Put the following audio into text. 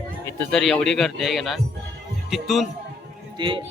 इथं तर एवढी गर्दी आहे ना, तिथून ते.